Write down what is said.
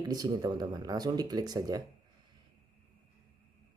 Di sini teman-teman, langsung diklik saja.